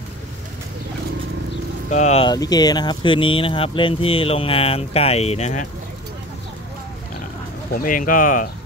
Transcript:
ก็ลิเกนะครับ คืนนี้นะครับ เล่นที่โรงงานไก่นะฮะ ผมเองก็